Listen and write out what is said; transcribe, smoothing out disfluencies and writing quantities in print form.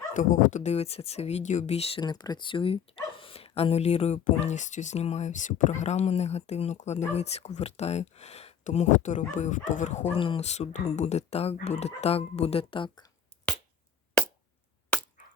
Того, хто дивиться це відео, більше не працюють. Анулірую повністю, знімаю всю програму негативну кладовицьку, вертаю тому, хто робив по Верховному суду. Буде так, буде так, буде так.